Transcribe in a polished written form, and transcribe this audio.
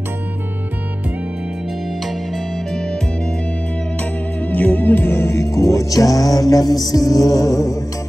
Những lời của cha năm xưa.